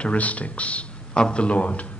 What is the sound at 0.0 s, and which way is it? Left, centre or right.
Speech, left.